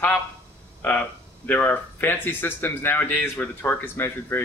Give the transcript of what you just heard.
Top. There are fancy systems nowadays where the torque is measured very